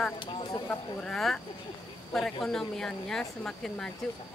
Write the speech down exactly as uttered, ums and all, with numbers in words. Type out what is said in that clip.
Sukapura perekonomiannya semakin maju.